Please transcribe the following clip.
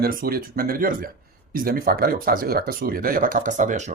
Suriye Türkmenleri diyoruz ya. Bizde bir farkları yok. Sadece Irak'ta, Suriye'de ya da Kafkaslar'da yaşıyor.